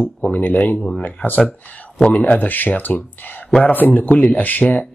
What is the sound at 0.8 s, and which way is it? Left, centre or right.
Speech, centre.